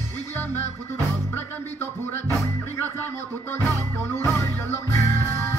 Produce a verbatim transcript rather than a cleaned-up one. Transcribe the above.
I D M Futuros, Break and Beat oppure ringraziamo tutto il staff con un Royal.